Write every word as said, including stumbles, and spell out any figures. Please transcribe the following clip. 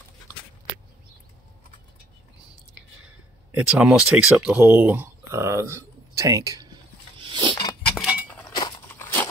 It almost takes up the whole uh, tank.